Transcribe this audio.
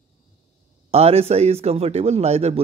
RSI is comfortable, neither.